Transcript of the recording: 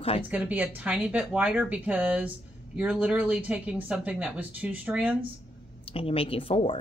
It's going to be a tiny bit wider because you're literally taking something that was 2 strands. And you're making 4.